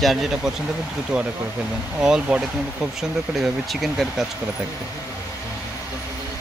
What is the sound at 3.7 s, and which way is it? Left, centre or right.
Speech, centre.